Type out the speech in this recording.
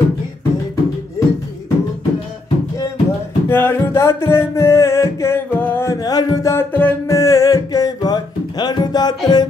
Que perdi nesse lugar. Quem vai me ajudar a tremer? Quem vai me ajudar a tremer? Quem vai me ajudar a tremer?